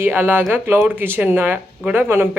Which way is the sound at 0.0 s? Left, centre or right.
Right.